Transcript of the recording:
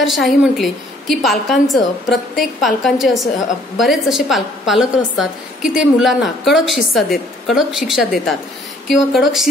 शाही म्हटली की पालकांचं, प्रत्येक पालकांचे असं बरेच असे पालक असतात की ते मुलांना कडक शिक्षा देतात किंवा कडक.